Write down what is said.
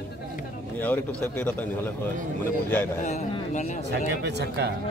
ये और एक तो सेव कर रहता नहीं होले मैंने बुझाया है। छक्के पे छक्का।